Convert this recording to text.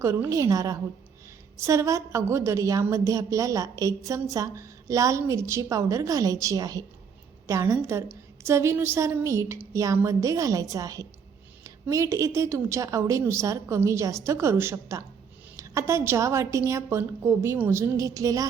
करून घेणार आहोत. सर्वात अगोदर यामध्ये आपल्याला 1 चमचा लाल मिरची पावडर घालायची आहे. त्यानंतर चवीनुसार मीठ यामध्ये घालायचं आहे. मीठ इथे तुमच्या आवडीनुसार कमी जास्त करू शकता. आता ज्या वाटीने आपण कोबी मोजून घेतलेला